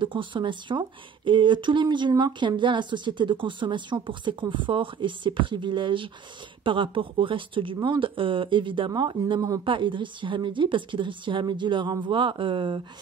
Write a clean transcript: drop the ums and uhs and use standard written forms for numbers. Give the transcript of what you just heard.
De consommation. Et tous les musulmans qui aiment bien la société de consommation pour ses conforts et ses privilèges par rapport au reste du monde, évidemment, ils n'aimeront pas Idriss Hamidi parce qu'Idriss Hamidi leur envoie